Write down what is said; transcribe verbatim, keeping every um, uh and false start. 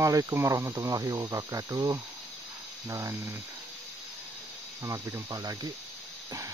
Assalamualaikum warahmatullahi wabarakatuh, dan selamat berjumpa lagi.